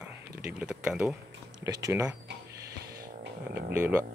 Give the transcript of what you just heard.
Jadi bila tekan tu, dah cun lah. Ada blur pula.